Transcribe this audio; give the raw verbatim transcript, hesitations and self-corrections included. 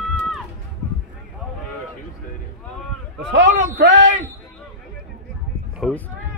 Let's hold him, Cray! Who's?